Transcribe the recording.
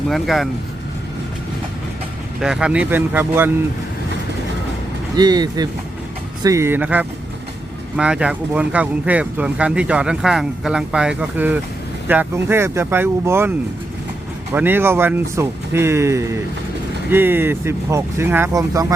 เหมือนกัน แต่คันนี้เป็นขบวน 24 นะครับ มาจากอุบลเข้ากรุงเทพ ส่วนคันที่จอดข้างๆกำลังไปก็คือจากกรุงเทพจะไปอุบล วันนี้ก็วันศุกร์ที่ 26 สิงหาคม